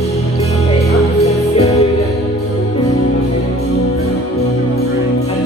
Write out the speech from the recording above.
Okay, I'm just going to skip through that. Okay.